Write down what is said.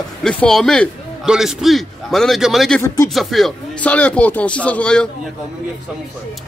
Lé formé dan léspri. Banna i fé tout zafèr. Sa lé inportan osi, sa, zorèy, hein. Bien kan mèm, i fé sa, mon frèr.